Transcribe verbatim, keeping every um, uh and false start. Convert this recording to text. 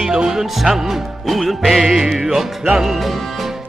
Uden sang, uden bag og klang.